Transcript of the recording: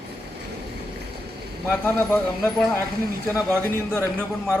માથાના ભાગ, અમને પણ આંખની નીચેના ભાગની અંદર એમને પણ માર.